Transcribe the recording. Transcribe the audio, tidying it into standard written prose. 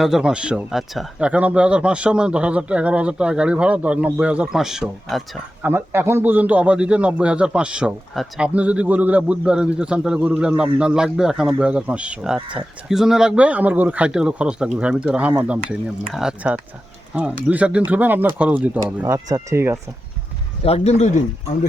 হাজার 500। আচ্ছা। 91,500 মানে 10,000 11,000 টাকা গাড়ি ভাড়া, 90,500। আচ্ছা। আমার এখন পর্যন্ত অবাধিতে 90,500। আচ্ছা। আপনি যদি গরুগুলা বুধবারে নিতে চান তাহলে গরুগুলার নাম লাগবে 91,500। আচ্ছা আচ্ছা। কি জন্য লাগবে? আমার গরু খাইতে গেলে খরচ লাগবে ভাই, আমি তো রাহামার দাম চাইনি আপনার কাছে। আচ্ছা আচ্ছা। হ্যাঁ, 2-4 দিন থুবেন, আপনার খরচ দিতে হবে। আচ্ছা, ঠিক আছে। একদিন দুই দিন আমি।